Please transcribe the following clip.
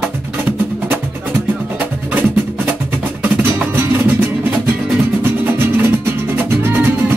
(no speech)